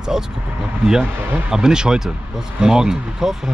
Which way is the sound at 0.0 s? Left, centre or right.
Centre.